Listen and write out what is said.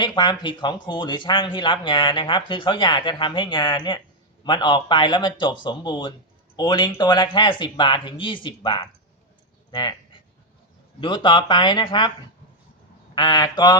ความผิดของครูหรือช่างที่รับงานนะครับ คือเขาอยากจะทำให้งานเนี่ยมันออกไปแล้วมันจบสมบูรณ์โอลิงตัวละแค่10 บาทถึง20 บาท นะ ดูต่อไปนะครับ กอง